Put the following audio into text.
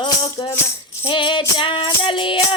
લોકમાં. હે ચાંદલિયો.